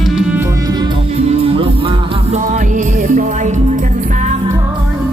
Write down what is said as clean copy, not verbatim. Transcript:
ฝนตกลงมาปล่อยปล่อยกันสามคน